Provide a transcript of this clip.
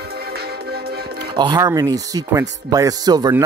A harmony sequenced by a silver